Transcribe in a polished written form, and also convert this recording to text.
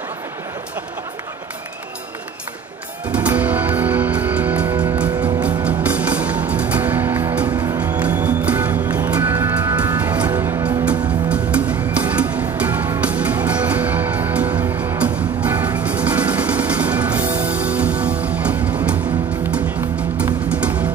(no speech)